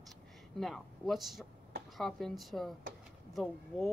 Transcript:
Now, let's hop into the